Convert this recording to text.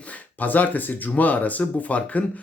Pazartesi cuma arası bu farkın